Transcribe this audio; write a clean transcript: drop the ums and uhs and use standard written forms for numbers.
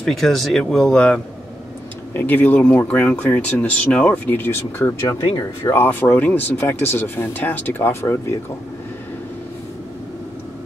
Because it will give you a little more ground clearance in the snow, or if you need to do some curb jumping, or if you're off-roading. In fact, this is a fantastic off-road vehicle.